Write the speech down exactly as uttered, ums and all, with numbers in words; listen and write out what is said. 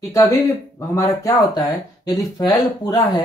कि कभी भी हमारा क्या होता है, यदि फैल पूरा है।